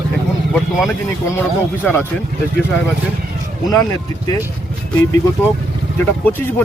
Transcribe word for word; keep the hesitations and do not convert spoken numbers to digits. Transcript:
এখন বর্তমানে যিনি কর্মরত অফিসার আছেন, এসডিও সাহেব আছেন, উনার নেতৃত্বে এই বিগত যেটা পঁচিশ বছর।